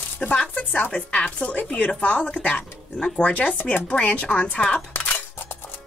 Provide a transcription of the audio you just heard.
The box itself is absolutely beautiful. Look at that. Isn't that gorgeous? We have Branch on top.